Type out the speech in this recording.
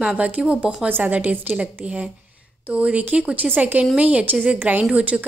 मावा की, वो बहुत ज़्यादा टेस्टी लगती है। तो देखिए कुछ ही सेकंड में ये अच्छे से ग्राइंड हो चुका।